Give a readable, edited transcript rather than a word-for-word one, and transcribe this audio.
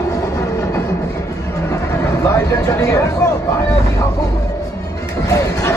Light engineers, fire the harpoon.